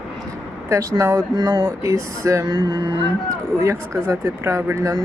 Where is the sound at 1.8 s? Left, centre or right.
Right.